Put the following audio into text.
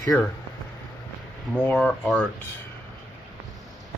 Here, more art.